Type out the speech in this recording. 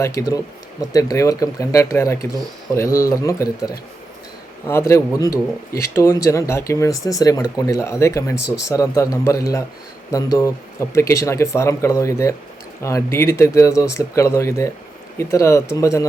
ಹಾಕಿದ್ರು ಮತ್ತು driver come conductor ಯಾರು ಹಾಕಿದ್ರು, ಅವರೆಲ್ಲರನ್ನೂ ಕರೀತಾರೆ. ಆದರೆ ಒಂದು ಎಷ್ಟೊಂದು ಜನ ಡಾಕ್ಯುಮೆಂಟ್ಸ್ನೇ ಸರಿ ಮಾಡ್ಕೊಂಡಿಲ್ಲ. ಅದೇ ಕಮೆಂಟ್ಸು, ಸರ್ ಅಂತ ನಂಬರ್ ಇಲ್ಲ, ನಂದು ಅಪ್ಲಿಕೇಶನ್ ಹಾಕಿ ಫಾರಮ್ ಕಳೆದೋಗಿದೆ, DD ತೆಗ್ದಿರೋದು ಸ್ಲಿಪ್ ಕಳೆದೋಗಿದೆ, ಈ ಥರ ತುಂಬ ಜನ.